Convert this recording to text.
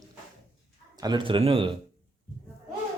ಅಲ್ಲಿ ಇಡ್ತೀರ ನೀವು?